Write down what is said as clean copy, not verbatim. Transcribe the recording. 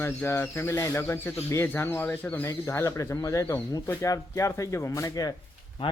Family અહીં લગ્ન છે તો બે જાનું આવે છે, તો મેં કીધું હાલ આપણે જમવા જાય. તો હું તો ચાર ચાર થઈ ગયો, પણ મને કે.